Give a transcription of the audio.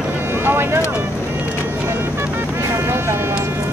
Oh, I know. You don't know that well.